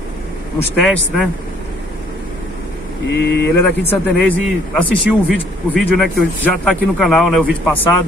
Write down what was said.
Uns testes, né? E ele é daqui de Santa Inês e assistiu o vídeo, né, que já tá aqui no canal, né, o vídeo passado.